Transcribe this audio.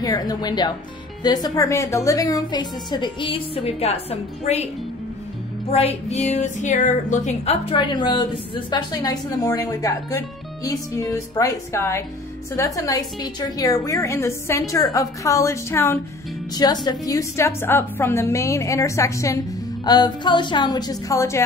Here in the window. This apartment, the living room faces to the east, so we've got some great bright views here looking up Dryden Road. This is especially nice in the morning. We've got good east views, bright sky. So that's a nice feature here. We're in the center of Collegetown, just a few steps up from the main intersection of Collegetown, which is College